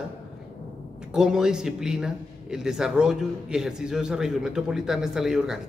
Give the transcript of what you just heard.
Cómo disciplina el desarrollo y ejercicio de esa región metropolitana esta ley orgánica.